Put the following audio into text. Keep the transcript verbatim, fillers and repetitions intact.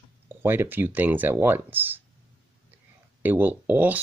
quite a few things at once. It will also